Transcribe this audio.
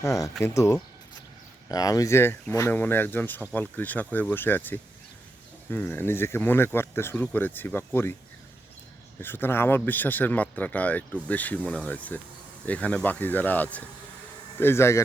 হ্যাঁ, কিন্তু আমি যে মনে মনে একজন সফল কৃষক হয়ে বসে আছি, নিজেকে মনে করতে শুরু করেছি বা করি, সুতরাং আমার বিশ্বাসের মাত্রাটা একটু বেশি মনে হয়েছে এখানে বাকি যারা আছে। তো এই জায়গা।